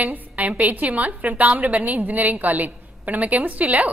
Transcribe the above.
Friends, I am Pechiammal from Thamirabarani Engineering College. இப்போ நம்ம கெமிஸ்ட்ரியில்